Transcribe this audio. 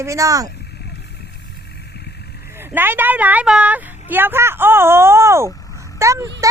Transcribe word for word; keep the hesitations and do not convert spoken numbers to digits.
พี่น้อง ไหนได้หลายบ่เกี่ยวค่ะ โอ้โห เต็มเต็ม.